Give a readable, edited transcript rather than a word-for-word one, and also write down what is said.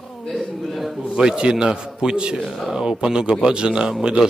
войти на путь Рупануга Бхаджана, мы должны